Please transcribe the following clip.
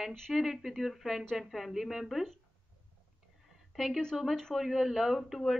And share it with your friends and family members. Thank you so much for your love toward.